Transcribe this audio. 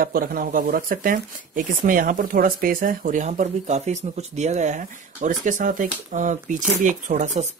आपको रखना होगा वो रख सकते हैं। एक इसमें यहाँ पर थोड़ा स्पेस है और यहाँ पर भी काफी इसमें कुछ दिया गया है और इसके साथ एक पीछे भी एक थोड़ा सा।